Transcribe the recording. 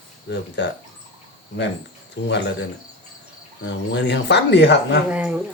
เริ่มจะแม่นทุกวันแล้วเด้อนะ เออ มื้อนี้ยังฝันดีครับนะ แม่น